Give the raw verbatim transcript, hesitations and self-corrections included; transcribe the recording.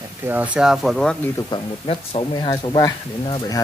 Thì uh, xe phù hợp các bác đi từ khoảng một mét sáu mươi hai sáu ba đến bảy mươi hai.